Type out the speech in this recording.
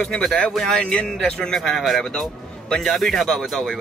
उसने बताया वो यहाँ इंडियन रेस्टोरेंट में खाना खा रहा है, बताओ पंजाबी ढाबा, बताओ भाई।